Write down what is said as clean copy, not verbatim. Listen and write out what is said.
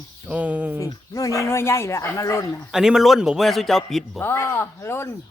โอ้ นี่หน่วยนี้หน่วยใหญ่แล้ว อันมันหล่นน่ะ อันนี้มันหล่นบ่ บ่แม่นซุเจ้าปิดบ่ บ่ หล่น